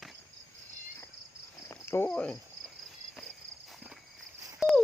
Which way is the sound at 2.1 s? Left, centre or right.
Left.